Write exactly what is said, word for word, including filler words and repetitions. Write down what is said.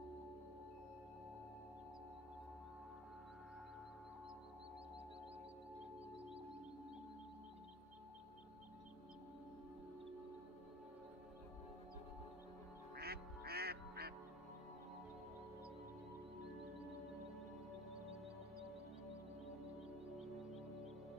(no speech)